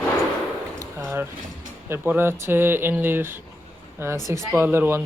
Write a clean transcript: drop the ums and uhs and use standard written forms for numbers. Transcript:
আর এরপরে হচ্ছে এনলির 6 পাওয়ারের 1।